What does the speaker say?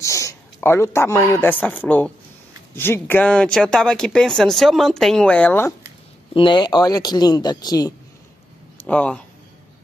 Olha o tamanho dessa flor. Gigante. Eu tava aqui pensando, se eu mantenho ela, né? Olha que linda aqui. Ó.